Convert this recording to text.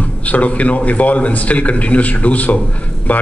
sort of, evolve and still continues to do so.